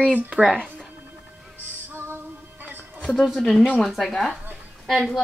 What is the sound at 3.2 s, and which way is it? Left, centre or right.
A woman's voice, centre.